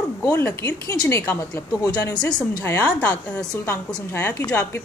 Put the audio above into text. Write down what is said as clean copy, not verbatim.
गोल लकीर खींचने का मतलब। तो होजा ने उसे समझाया, सुल्तान को समझाया कि जो आपके